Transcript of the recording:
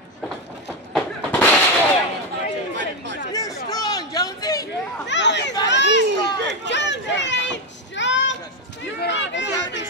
You're strong, Jonesy! No, he's not! Jonesy ain't strong! You're not.